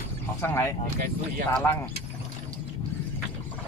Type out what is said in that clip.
跑上来，应该是一样。打浪。